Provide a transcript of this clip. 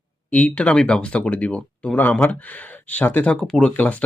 এইটার আমি ব্যবস্থা করে দিব। তোমরা আমার সাথে থাকো, পুরো ক্লাসটা।